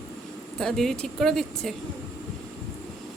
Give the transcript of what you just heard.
তা দিদি ঠিক করে দিচ্ছে।